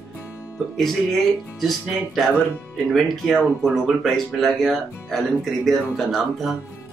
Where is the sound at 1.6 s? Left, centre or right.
Centre.